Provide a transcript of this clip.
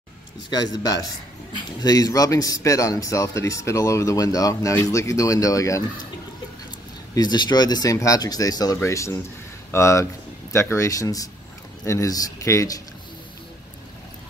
This guy's the best. So he's rubbing spit on himself that he spit all over the window. Now he's licking the window again. He's destroyed the St. Patrick's Day celebration decorations in his cage.